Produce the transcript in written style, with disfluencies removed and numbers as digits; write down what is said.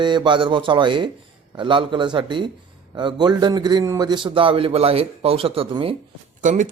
बाजारभाव चालू आहे लाल कलरसाठी. गोल्डन ग्रीनमध्ये सुद्धा अवेलेबल आहेत, पाहू शकता तुम्ही. कमीत.